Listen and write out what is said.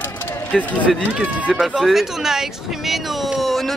Qu'est-ce qui s'est dit? Qu'est-ce qui s'est passé? En fait, on a exprimé nos